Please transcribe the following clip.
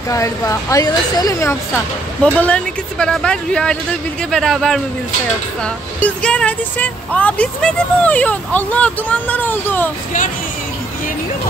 Galiba. Ay ya da şöyle mi yapsa? Babaların ikisi beraber, Rüya'yla da Bilge beraber mi binse yoksa? Rüzgar hadi şey. Aa, bitmedi mi oyun? Allah, dumanlar oldu. Rüzgar yeniyor mu?